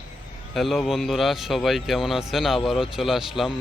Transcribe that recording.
Hello বন্ধুরা, সবাই কেমন আছেন? আবারও চলে আসলাম।